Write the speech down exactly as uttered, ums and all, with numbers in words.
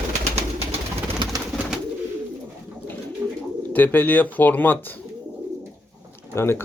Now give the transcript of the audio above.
Tepeliğe format, yani.